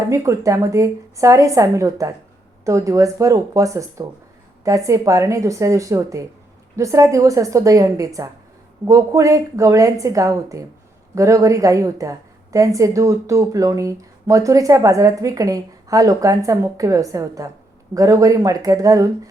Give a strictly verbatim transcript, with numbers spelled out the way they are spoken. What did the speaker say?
धार्मिक कृत्यामध्ये सारे सामील होतात. तो दिवसभर उपवास असतो. त्याचे पारणे दुसऱ्या दिवशी होते. दुसरा दिवस असतो दहीहंडीचा. गोकुळ हे गवळ्यांचे गाव होते. घरोघरी गायी होत्या. त्यांचे दूध, तूप, लोणी मथुरेच्या बाजारात विकणे हा लोकांचा मुख्य व्यवसाय होता. घरोघरी मडक्यात घालून.